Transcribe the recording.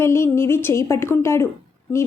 వెళ్ళి నివి చెయ్యి పట్టుకుంటాడు.